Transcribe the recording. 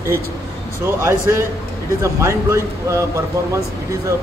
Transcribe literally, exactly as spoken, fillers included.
Age. So I say it is a mind blowing performance. It is a.